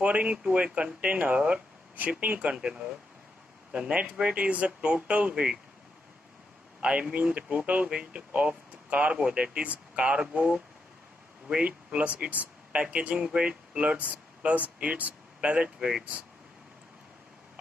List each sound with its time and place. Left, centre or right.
0.0 s speech: right
2.6 s speech: centre
3.9 s speech: right
6.8 s speech: right
14.1 s a sound: right
14.8 s speech: right